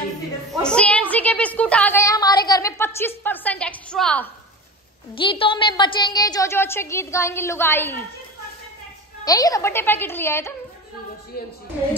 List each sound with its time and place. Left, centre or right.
0.5 s a sound: centre
5.1 s a woman's voice: centre
9.2 s a woman's voice: centre
11.3 s speech: left